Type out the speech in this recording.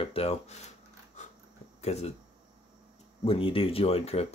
Crypto, because when you do join crypto,